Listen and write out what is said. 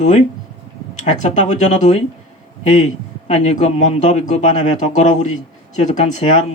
Tui ek sapta pojjonto tui ei anni ekko mondop ekko banebe to goro huri, siyot ekkan chair.